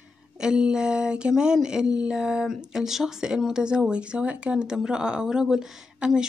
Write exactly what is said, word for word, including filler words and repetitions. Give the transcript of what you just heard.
ال- كمان ال- الشخص المتزوج سواء كانت امرأة أو رجل، أما.